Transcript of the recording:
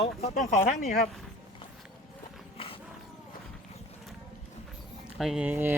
เขาต้องเข้าทางนี้ครับ ไอ้